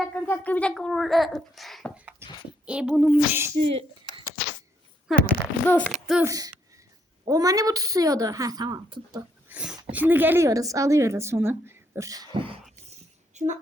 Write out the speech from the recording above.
Dakika, bir dakika, bir dakika. Bunun düştü. Ha, dur dur. O mani bu tutuyordu. Ha tamam, tuttu. Şimdi geliyoruz, alıyoruz bunu. Dur. Şunu.